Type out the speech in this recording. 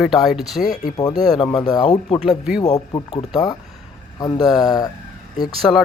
ஆகிடுச்சு. இப்போ வந்து நம்ம அந்த அவுட்புட்டில் வியூ அவுட்புட் கொடுத்தா அந்த எக்ஸலாக.